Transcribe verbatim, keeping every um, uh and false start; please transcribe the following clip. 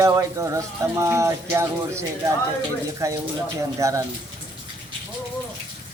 હોય તો રસ્તામાં ક્યાં રોડ છે, ક્યાં છે, કંઈ દેખાય એવું નથી અંધારાનું.